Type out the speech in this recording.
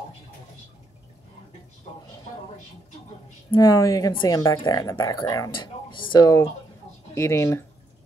No, you can see him back there in the background. Still eating.